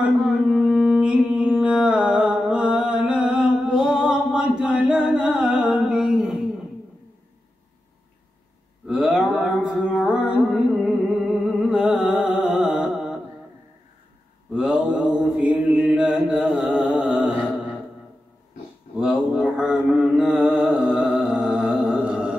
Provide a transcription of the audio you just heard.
تحملنا ما لا طاقة لنا به، واعف عنا واغفر لنا وارحمنا.